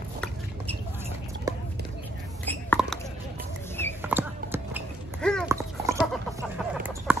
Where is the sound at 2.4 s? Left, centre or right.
Centre.